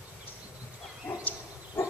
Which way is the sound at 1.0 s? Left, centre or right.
Left.